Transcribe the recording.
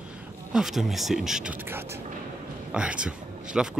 Auf der Messe in Stuttgart. Also, schlaf gut.